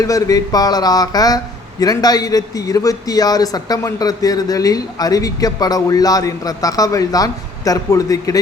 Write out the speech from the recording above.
வேட்பாளராக 2026 சட்டமன்ற தேர்தலில் அறிவிக்கப்பட உள்ளார் என்ற தகவல்தான் தற்பொழுது.